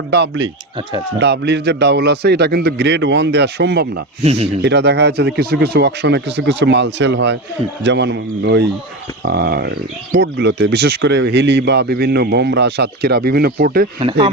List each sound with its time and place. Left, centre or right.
0.1 s speech: right
4.2 s speech: right
4.6 s speech: right
14.0 s speech: centre